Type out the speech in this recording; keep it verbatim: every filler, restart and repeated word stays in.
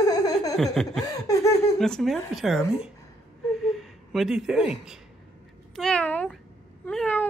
What's the matter, Tommy? What do you think? Meow. Meow.